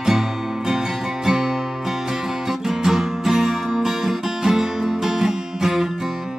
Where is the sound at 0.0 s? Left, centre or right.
Centre.